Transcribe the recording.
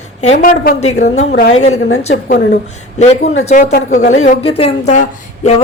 హేమాడ్ పంత్ ఈ గ్రంథం వ్రాయగలిగినని చెప్పుకొనెను. లేకున్నచో తనకు గల యోగ్యత ఎంత?